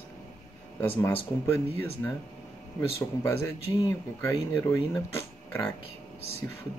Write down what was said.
Das más companhias, né? Começou com baseadinho, cocaína, heroína, crack. Se fudeu.